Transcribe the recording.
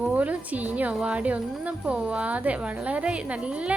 പോലും ചീഞ്ഞോ വാടിയോ ഒന്നും പോവാതെ വളരെ നല്ല